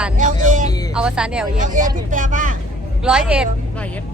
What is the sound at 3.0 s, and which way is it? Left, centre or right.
A woman's voice, centre.